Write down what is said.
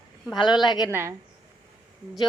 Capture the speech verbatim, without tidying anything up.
ভালো লাগে না।